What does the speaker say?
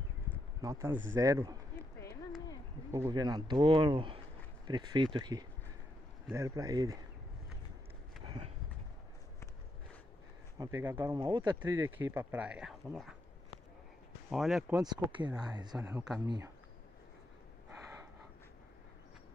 Nota 0. Que pena, né? O governador, o prefeito aqui. 0 pra ele. Vamos pegar agora uma outra trilha aqui pra praia. Vamos lá. Olha quantos coqueirais, olha no caminho.